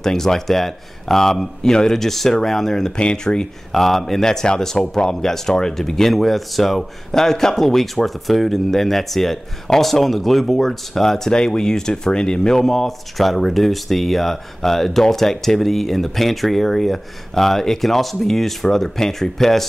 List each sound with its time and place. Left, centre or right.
0.0 s speech: centre
3.0 s speech: centre
3.7 s speech: centre
12.6 s speech: centre